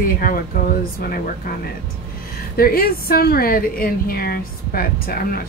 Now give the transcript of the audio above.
See how it goes when I work on it. There is some red in here, but I'm not